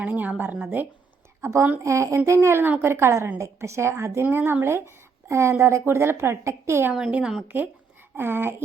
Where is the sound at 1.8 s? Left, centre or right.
Right.